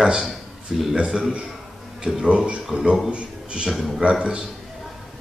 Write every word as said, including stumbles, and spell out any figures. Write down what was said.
Φιλελεύθερους, κεντρώους, οικολόγους, σοσιαλδημοκράτες.